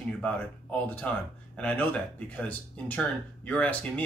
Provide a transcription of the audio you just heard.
You about it all the time. And I know that because in turn, you're asking me.